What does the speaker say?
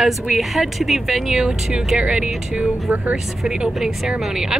As we head to the venue to get ready to rehearse for the opening ceremony. I'm